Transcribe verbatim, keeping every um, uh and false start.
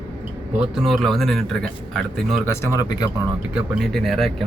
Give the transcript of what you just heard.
போத்தனூரில் வந்து நின்றுட்டுருக்கேன். அடுத்து இன்னொரு கஸ்டமரை பிக்கப் பண்ணணும். பிக்கப் பண்ணிவிட்டு நேராக.